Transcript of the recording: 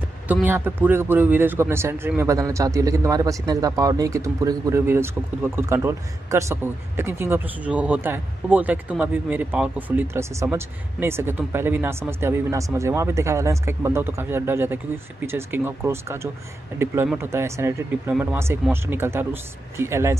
तुम यहाँ पे पूरे के पूरे विलेज को अपने सेंट्री में बदलना चाहती हो, लेकिन तुम्हारे पास इतना ज़्यादा पावर नहीं कि तुम पूरे के पूरे विलेज को खुद ब खुद कंट्रोल कर सकोगे। लेकिन king of crows जो होता है वो बोलता है कि तुम अभी मेरे पावर को फुली तरह से समझ नहीं सके, तुम पहले भी ना समझते अभी भी ना समझे। वहाँ पे देखा अलायंस का एक बंदा तो काफ़ी ज़्यादा डर जाता है क्योंकि उसके पीछे king of crows का जो डिप्लॉयमेंट होता है सैनिटरी डिप्लॉयमेंट, वहाँ से एक मॉन्स्टर निकलता है और उसकी अलायंस।